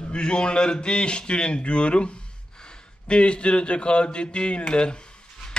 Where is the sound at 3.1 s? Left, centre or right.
Left.